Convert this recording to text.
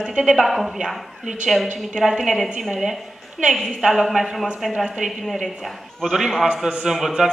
De Bacovia, liceu, cimitir al tinereții mele, nu exista loc mai frumos pentru a trăi tinerețea. Vă dorim astăzi să învățați.